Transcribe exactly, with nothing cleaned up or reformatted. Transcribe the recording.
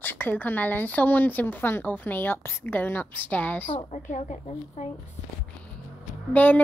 Cocomelon. Someone's in front of me up going upstairs. Oh, okay, I'll get them. Thanks. They're in the